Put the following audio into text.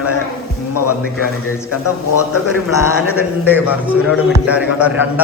ഉമ്മ വന്നിക്കാണ് ഗൈസ്. കണ്ട മുഖത്തൊക്കെ ഒരു മ്ലാനത ഉണ്ട് ഫർസൂനോട് മിണ്ടാൻ. കണ്ടോ.